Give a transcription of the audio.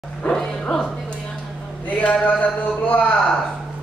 Roll. 3, 2, 1, keluar.